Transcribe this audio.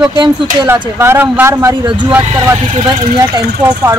કેમ સૂતેલા છે? વારંવાર મારી રજૂઆત કરવાથી કે ભાઈ અહીંયા ટેમ્પો ફાળો.